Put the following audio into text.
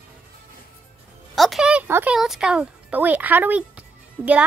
Okay, let's go. But wait, how do we get out?